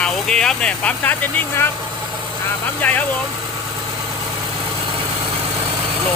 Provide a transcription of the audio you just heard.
โอเคครับเนี่ยปั๊มชาร์จเจนนิ่งนะครับ ปั๊มใหญ่ครับผม